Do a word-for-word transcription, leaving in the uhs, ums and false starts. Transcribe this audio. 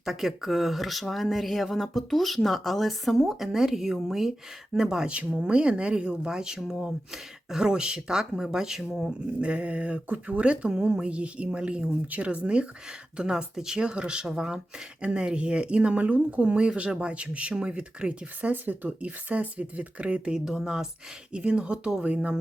Так як грошова енергія, вона потужна, але саму енергію ми не бачимо. Ми енергію бачимо гроші, так? Ми бачимо е, купюри, тому ми їх і малюємо. Через них до нас тече грошова енергія. І на малюнку ми вже бачимо, що ми відкриті Всесвіту, і Всесвіт відкритий до нас, і він готовий нам.